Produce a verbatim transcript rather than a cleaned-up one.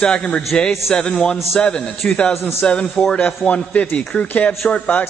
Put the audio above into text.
Stock number J seven one seven, a two thousand seven Ford F one fifty Crew Cab Short Box.